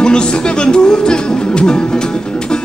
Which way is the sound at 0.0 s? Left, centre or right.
Left.